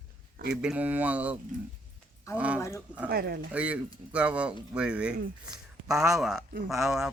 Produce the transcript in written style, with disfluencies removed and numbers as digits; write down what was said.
ഈ പിന്നെ വരുമല്ലേ? വരുവേ. പാവ പാവ.